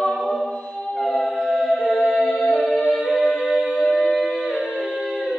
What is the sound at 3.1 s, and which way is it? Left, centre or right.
A capella, centre.